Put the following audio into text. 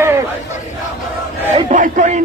এই ভয় করি।